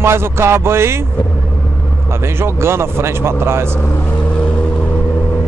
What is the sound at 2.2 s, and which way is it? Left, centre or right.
Speech, right.